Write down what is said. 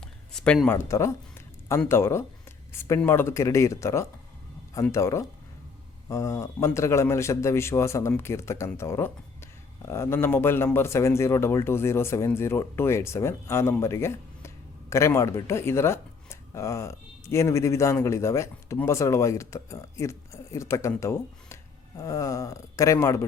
Spend ಮಾಡ್ತಾರೋ ಅಂಥವರು, spend ಮಾಡೋದಕ್ಕೆ ರೆಡಿ ಇರ್ತಾರೋ ಅಂಥವರು, ಮಂತ್ರಗಳ ಮೇಲೆ ಶ್ರದ್ಧೆ, ವಿಶ್ವಾಸ, ನಂಬಿಕೆ ಇರ್ತಕ್ಕಂಥವ್ರು, ನನ್ನ ಮೊಬೈಲ್ ನಂಬರ್ 7022070287. ಆ ನಂಬರಿಗೆ ಕರೆ ಮಾಡಿಬಿಟ್ಟು ಇದರ ಏನು ವಿಧಿವಿಧಾನಗಳಿದ್ದಾವೆ, ತುಂಬ ಸರಳವಾಗಿರ್ತಕ್ಕಂಥವು, ಕರೆ ಮಾಡಿಬಿಟ್ಟು.